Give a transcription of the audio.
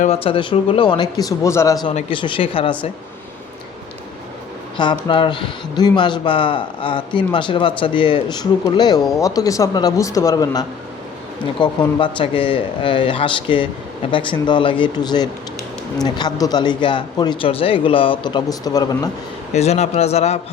বাচ্চাদের শুরু করলে অনেক কিছু বোঝার আছে, অনেক কিছু শেখার আছে। হ্যাঁ, আপনার 2 মাস বা 3 মাসের বাচ্চা দিয়ে শুরু করলে অত কিছু আপনারা বুঝতে পারবেন না, কখন বাচ্চাকে হাঁসকে ভ্যাকসিন দেওয়া লাগে, A to Z, খাদ্য তালিকা, পরিচর্যা, এগুলো অতটা বুঝতে পারবেন না। এই জন্য আপনারা যারা